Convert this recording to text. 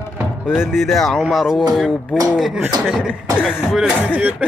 وذا اللي لا عمر هو وبوه.